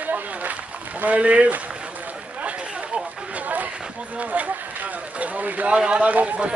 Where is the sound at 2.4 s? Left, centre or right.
Right.